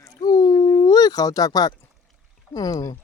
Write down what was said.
อุ้ย เขาจากผัก